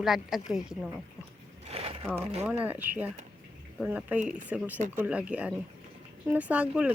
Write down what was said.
Bulad agoy Ginoo ko. Oh, mo na siya. Pero napay sagol-sagol agi ani. Nasagol.